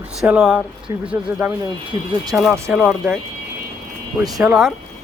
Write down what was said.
Salwar, three পিসের যে দামি দামি থ্রি পিসের সালোয়ার দেয়, ওই সালোয়ার।